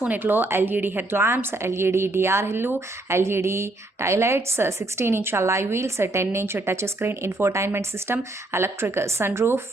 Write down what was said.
యూనిట్లో LED head lamps, LED డిఆర్ఎల్లు, LED taillights, 16 inch alloy wheels, 10 inch touch screen infotainment system, electric sun roof.